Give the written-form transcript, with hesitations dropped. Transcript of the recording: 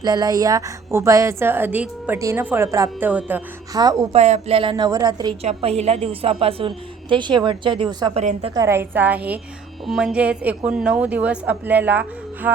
आपल्याला या उपायाचं अधिक पटीनं फळ प्राप्त होतं. हा उपाय आपल्याला नवरात्रीच्या पहिल्या दिवसापासून ते शेवटच्या दिवसापर्यंत करायचा आहे. म्हणजेच एकूण 9 दिवस आपल्याला हा.